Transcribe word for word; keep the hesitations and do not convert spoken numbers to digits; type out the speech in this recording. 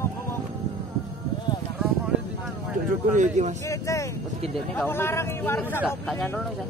Duk syukur ya iki, Mas. Wis gendene gak apa iki gak gak nyantolno.